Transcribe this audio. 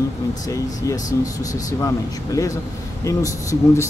26 e assim sucessivamente, beleza? E no segundo